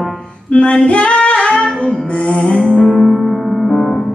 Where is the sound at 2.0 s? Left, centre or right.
Left.